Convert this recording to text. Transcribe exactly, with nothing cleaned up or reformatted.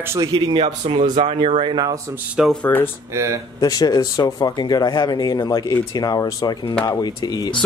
Actually heating me up some lasagna right now, some Stouffer's. Yeah. This shit is so fucking good. I haven't eaten in like eighteen hours, so I cannot wait to eat. So